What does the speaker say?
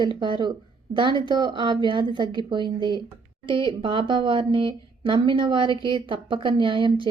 తెలిపారు. దానితో ఆ వ్యాధి తగ్గిపోయింది. బాబా వారిని నమ్మిన వారికి తప్పక న్యాయం.